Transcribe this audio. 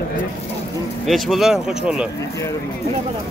Nechi puldan qo'chqorlar?